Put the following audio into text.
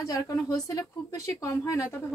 যার কারণে হোলসেলে খুব বেশি কম হয় না, তবে।